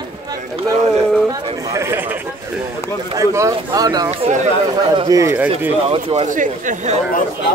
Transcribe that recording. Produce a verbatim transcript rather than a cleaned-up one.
Hello. I did, I did.